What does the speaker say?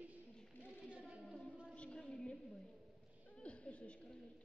Escrevi mesmo bem. Eu sei escrever.